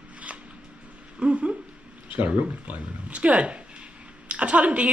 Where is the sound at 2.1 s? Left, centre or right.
Right.